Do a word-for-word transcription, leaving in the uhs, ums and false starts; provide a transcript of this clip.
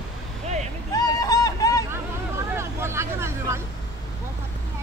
লাগে নাই রে ভাই।